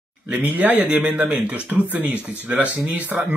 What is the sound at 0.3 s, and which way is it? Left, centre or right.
Speech, right.